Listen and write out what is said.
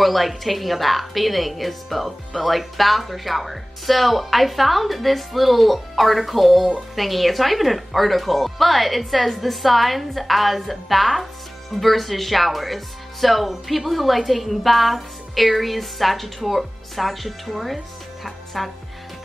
Or like taking a bath. Bathing is both, but like bath or shower. So I found this little article thingy. It's not even an article, but it says the signs as baths versus showers. So people who like taking baths, Aries, Sagittarius?